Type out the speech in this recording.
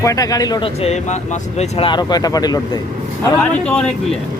কয়টা গাড়ি লোড হচ্ছে? এই মাসুদ ভাই ছাড়া আরো কয়টা পার্টি লোড দেয়? বাড়ি তো অনেকগুলো।